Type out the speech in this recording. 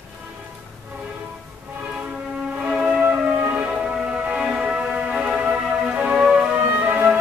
(no speech)